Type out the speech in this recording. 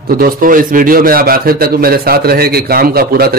तो दोस्तों, इस वीडियो में आप आखिर तक मेरे साथ रहे कि काम का पूरा।